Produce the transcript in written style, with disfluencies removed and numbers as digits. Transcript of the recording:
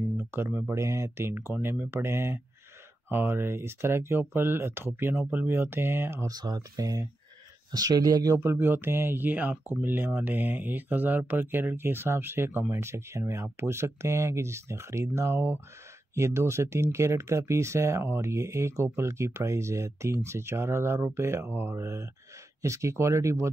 नुक्कड़ में पड़े हैं, 3 कोने में पड़े हैं। और इस तरह के ओपल एथोपियन ओपल भी होते हैं और साथ में ऑस्ट्रेलिया के ओपल भी होते हैं। ये आपको मिलने वाले हैं 1000 पर कैरेट के हिसाब से। कमेंट सेक्शन में आप पूछ सकते हैं कि जिसने ख़रीदना हो। ये 2 से 3 कैरेट का पीस है और ये एक ओपल की प्राइस है 3 से 4 हज़ार रुपये और इसकी क्वालिटी बहुत।